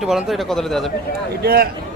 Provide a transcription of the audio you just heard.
একটু বলেন তো, এটা কত দেওয়া যাবে? এটা।